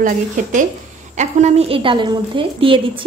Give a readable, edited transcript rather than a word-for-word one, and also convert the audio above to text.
লাগে খেতে। এখন আমি এই ডালের মধ্যে দিয়ে দিচ্ছি।